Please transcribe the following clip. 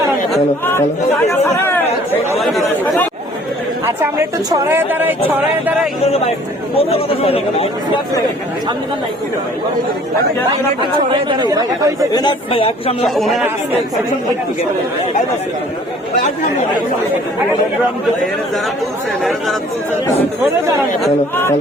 Hello hello. আচ্ছা, আমরা একটু ছড়ায় দাঁড়াই, ছড়ায় দাঁড়াই। আমরা একটু ছড়ায় দাঁড়াই। Hello hello.